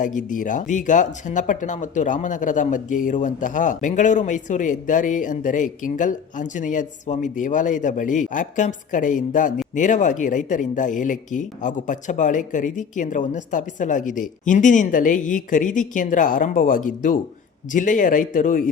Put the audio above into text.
ಆಗಿದ್ದೀರಾ? ಇದೀಗ ಚನ್ನಪಟ್ಟಣ ಮತ್ತು ರಾಮನಗರದ ಮಧ್ಯೆ ಇರುವಂತಹ ಬೆಂಗಳೂರು ಮೈಸೂರು ಹೆದ್ದಾರಿ ಅಂದರೆ ಕೆಂಗಲ್ ಆಂಜನೇಯ ಸ್ವಾಮಿ ದೇವಾಲಯದ ಬಳಿ ಆಪ್ಕಾಮ್ಸ್ ಕಡೆಯಿಂದ ನೇರವಾಗಿ ರೈತರಿಂದ ಏಲಕ್ಕಿ ಹಾಗೂ ಪಚ್ಚಬಾಳೆ ಖರೀದಿ ಕೇಂದ್ರವನ್ನು ಸ್ಥಾಪಿಸಲಾಗಿದೆ. ಇಂದಿನಿಂದಲೇ ಈ ಖರೀದಿ ಕೇಂದ್ರ ಆರಂಭವಾಗಿದ್ದು, ಜಿಲ್ಲೆಯ ರೈತರು.